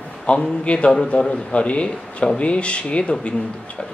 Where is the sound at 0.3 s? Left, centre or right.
Left.